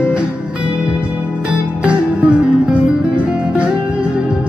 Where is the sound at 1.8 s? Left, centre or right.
Centre.